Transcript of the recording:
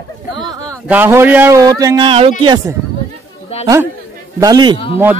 গাহৰি আৰু ঔটেঙা আৰু কি আছে? হা? দালি।